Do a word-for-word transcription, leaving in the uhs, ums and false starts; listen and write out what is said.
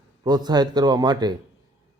પ્રોત્સાહિત કરવા માટે.